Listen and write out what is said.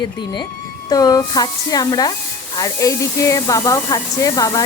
দিনে তো খাচ্ছি আমরা। আর এইদিকে বাবাও খাচ্ছে, বাবা।